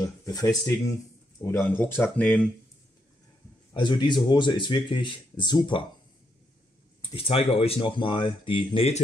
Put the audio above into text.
Befestigen oder einen Rucksack nehmen. Also diese Hose ist wirklich super. Ich zeige euch nochmal die Nähte.